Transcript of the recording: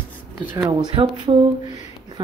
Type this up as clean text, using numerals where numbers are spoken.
Tutorial was helpful. You can